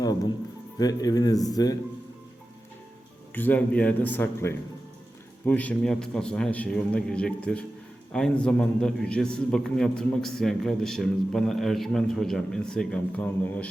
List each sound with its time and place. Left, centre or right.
0.8 s a man's voice: centre
3.3 s a man's voice: centre